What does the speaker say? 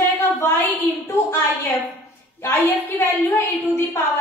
जाएगा y into IF। IF की value है e to the power।